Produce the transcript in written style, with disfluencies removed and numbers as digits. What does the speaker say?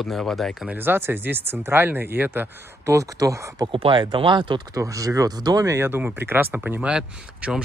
Вода и канализация здесь центральная, и это тот, кто покупает дома, тот, кто живет в доме, я думаю, прекрасно понимает, в чем